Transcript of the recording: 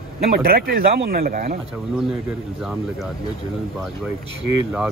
नहीं, डायरेक्ट इल्जाम उन्होंने लगाया ना। अच्छा, उन्होंने अगर इल्ज़ाम लगा दिया, जनरल बाजवा एक 6 लाख।